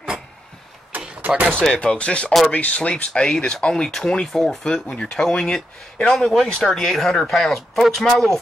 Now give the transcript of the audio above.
Like I said, folks, this RV sleeps 8. It's only 24 foot when you're towing it. It only weighs 3,800 pounds. Folks, my little